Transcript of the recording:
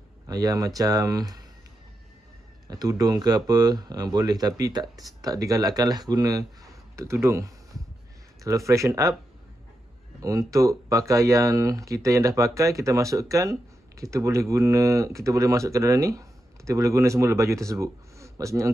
Yang macam tudung ke apa, boleh, tapi tak digalakkan lah guna untuk tudung. Kalau freshen up, untuk pakaian kita yang dah pakai, kita masukkan, kita boleh guna, kita boleh masukkan dalam ni, kita boleh guna semula baju tersebut. Maksudnya.